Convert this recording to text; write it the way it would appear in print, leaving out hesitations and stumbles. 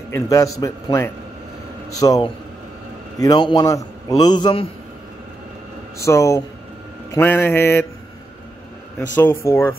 investment plant. So you don't want to lose them. So plan ahead and so forth.